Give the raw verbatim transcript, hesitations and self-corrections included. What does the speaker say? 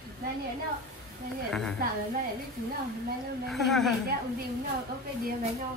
Mai liệng đâu, mai liệng sợ mai liệng chú nào, mai mai liệng để ổn định nhau, ok đi mai nhau.